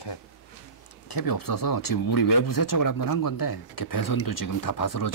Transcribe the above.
캡이 없어서 지금 우리 외부 세척을 한번 한 건데 이렇게 배선도 지금 다 바스러져.